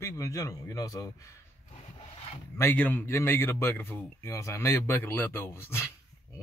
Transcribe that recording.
People in general, you know, so may get them, they may get a bucket of food, you know what I'm saying? Maybe a bucket of leftovers.